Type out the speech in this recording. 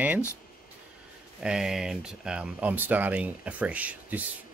Hands, and I'm starting afresh. This